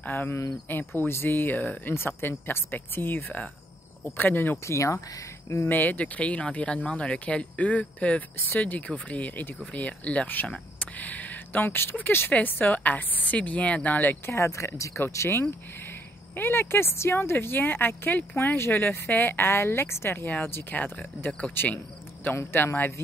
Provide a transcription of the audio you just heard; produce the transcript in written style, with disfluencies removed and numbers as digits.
imposer une certaine perspective auprès de nos clients, mais de créer l'environnement dans lequel eux peuvent se découvrir et découvrir leur chemin. Donc, je trouve que je fais ça assez bien dans le cadre du coaching. Et la question devient à quel point je le fais à l'extérieur du cadre de coaching. Donc, dans ma vie.